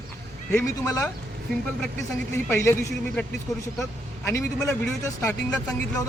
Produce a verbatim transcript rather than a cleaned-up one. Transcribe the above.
हे मी तुम्हाला simple practice सांगितली, ही पहिल्या दिवशी तुम्ही प्रॅक्टिस करू शकतात. आणि मी तुम्हाला व्हिडिओच्या स्टार्टिंगलाच सांगितलं होतं.